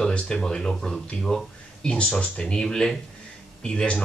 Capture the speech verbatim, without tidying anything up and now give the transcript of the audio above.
De este modelo productivo insostenible y desno.